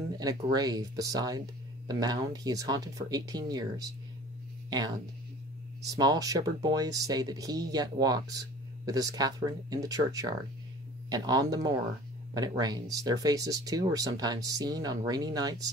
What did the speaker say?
In a grave beside the mound he has haunted for 18 years, and small shepherd boys say that he yet walks with his Catherine in the churchyard and on the moor when it rains. Their faces, too, are sometimes seen on rainy nights.